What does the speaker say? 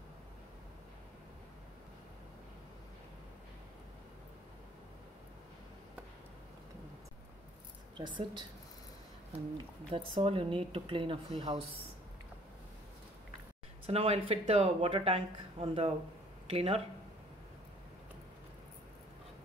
Press it, and that's all you need to clean a full house. So now I'll fit the water tank on the cleaner.